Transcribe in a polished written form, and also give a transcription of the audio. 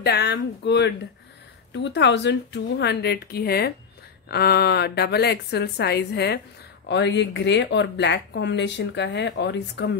Damn good. 2200 की है, XXL size है और ये ग्रे और ब्लैक कॉम्बिनेशन का है और इसका।